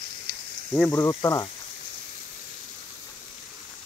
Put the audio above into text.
నేను ఇప్పుడు చూస్తానా.